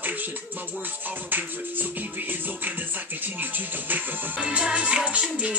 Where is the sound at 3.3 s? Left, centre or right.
Right.